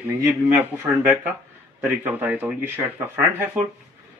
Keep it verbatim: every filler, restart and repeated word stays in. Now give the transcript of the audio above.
ये भी मैं आपको फ्रंट बैक का तरीका बता देता हूँ। ये शर्ट का फ्रंट है फुल।